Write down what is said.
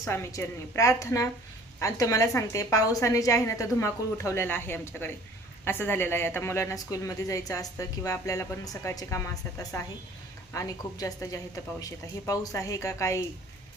स्वामीचरणी प्रार्थना. आणि तुम्हाला सांगते, पावसाने जे आहे ना तर धुमाकूळ उठवलेला आहे आमच्याकडे, असं झालेलं आहे. आता मुलांना स्कूलमध्ये जायचं असतं किंवा आपल्याला पण सकाळचे कामं असतात, असं आहे. आणि खूप जास्त जे आहे तर पाऊस येत आहे. हे पाऊस आहे का काही?